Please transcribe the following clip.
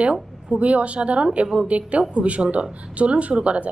খুবই অসাধারণ এবং দেখতেও খুবই সুন্দর। চলুন শুরু করা যাক।